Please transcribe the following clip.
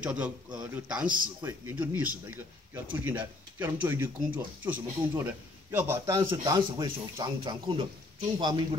叫做这个党史会，研究历史的一个要住进来，叫他们做一个工作，做什么工作呢？要把当时党史会所掌控的中华民国。